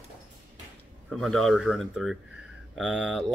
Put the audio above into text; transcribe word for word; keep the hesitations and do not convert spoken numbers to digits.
My daughter's running through. Uh,